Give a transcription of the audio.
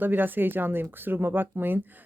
Biraz heyecanlıyım, kusuruma bakmayın.